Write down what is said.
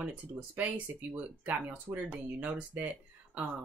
Wanted to do a space. If you got me on Twitter, then you noticed that.